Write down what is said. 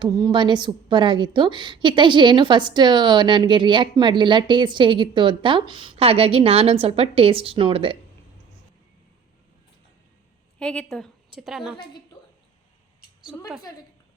ತುಂಬಾ ಸೂಪರಾಗಿತ್ತು. ಹಿತೈಷ್ ಏನು ಫಸ್ಟ್ ನನಗೆ ರಿಯಾಕ್ಟ್ ಮಾಡಲಿಲ್ಲ ಟೇಸ್ಟ್ ಹೇಗಿತ್ತು ಅಂತ. ಹಾಗಾಗಿ ನಾನೊಂದು ಸ್ವಲ್ಪ ಟೇಸ್ಟ್ ನೋಡಿದೆ. ಹೇಗಿತ್ತು ಚಿತ್ರಾನ್ನ? ಸೂಪರ್.